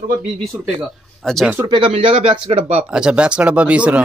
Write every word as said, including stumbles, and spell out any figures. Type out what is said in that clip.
बीस बीस रुपए का। अच्छा। बीस रुपए का मिल जाएगा बैग्स का डब्बा आपको। अच्छा, बैग्स का डब्बा बीस रुपये।